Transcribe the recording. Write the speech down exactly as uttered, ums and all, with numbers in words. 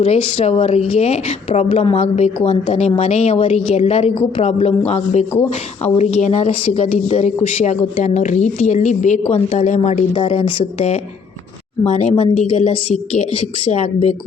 ಸುರೇಶ್ ರವರಿಗೆ ಪ್ರಾಬ್ಲಮ್ ಆಗಬೇಕು ಅಂತಲೇ, ಮನೆಯವರಿಗೆಲ್ಲರಿಗೂ ಪ್ರಾಬ್ಲಮ್ ಆಗಬೇಕು, ಅವ್ರಿಗೆ ಏನಾರ ಸಿಗದಿದ್ದರೆ ಖುಷಿಯಾಗುತ್ತೆ ಅನ್ನೋ ರೀತಿಯಲ್ಲಿ ಬೇಕು ಅಂತಲೇ ಮಾಡಿದ್ದಾರೆ ಅನಿಸುತ್ತೆ. ಮನೆ ಮಂದಿಗೆಲ್ಲ ಸಿಕ್ಕೆ ಶಿಕ್ಷೆ ಆಗಬೇಕು.